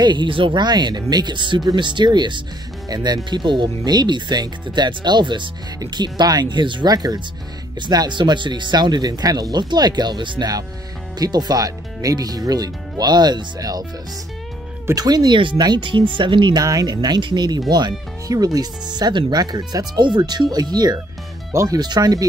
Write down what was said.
Hey, he's Orion, and make it super mysterious. And then people will maybe think that that's Elvis and keep buying his records. It's not so much that he sounded and kind of looked like Elvis now. People thought maybe he really was Elvis. Between the years 1979 and 1981, he released 7 records. That's over 2 a year. Well, he was trying to be